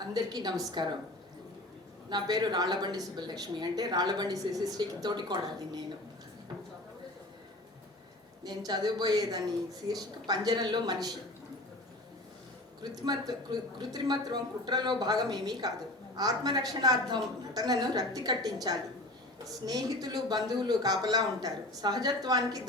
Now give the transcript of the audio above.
అందరికీ నమస్కారం. నా పేరు రాళ్లబండి సుబ్బలక్ష్మి, అంటే రాళ్లబండి శశిశ్రీకి తోటి కోడలి నేను. చదవబోయేదాని శీర్షిక పంజరంలో మనిషి. కృత్రిమత్వం కుట్రలో భాగమేమీ కాదు. ఆత్మరక్షణార్థం నటనను రక్తి కట్టించాలి. స్నేహితులు బంధువులు కాపలా ఉంటారు. సహజత్వానికి.